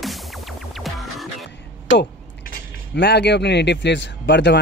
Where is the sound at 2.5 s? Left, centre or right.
Left.